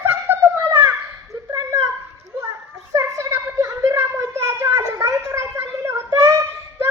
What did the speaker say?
सांगतो तुम्हाला मित्रांनो, सरसेनापती हंबीरराव मोहिते जेव्हा लढाई करायला चाललेले होते.